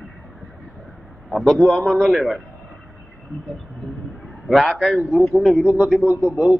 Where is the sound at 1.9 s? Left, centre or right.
Centre.